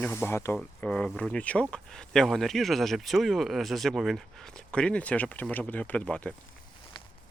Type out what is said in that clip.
Нього багато брунючок. Я його наріжу, заживцюю, за зиму він вкоріниться, і вже потім можна буде його придбати.